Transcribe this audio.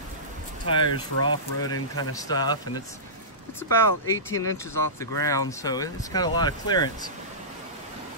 Tires for off-roading kind of stuff, and it's about 18 inches off the ground, so it's got a lot of clearance.